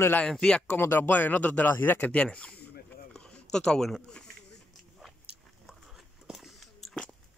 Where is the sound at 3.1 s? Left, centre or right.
Centre.